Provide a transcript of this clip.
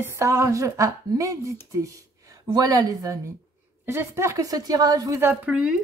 Message à méditer. Voilà les amis. J'espère que ce tirage vous a plu.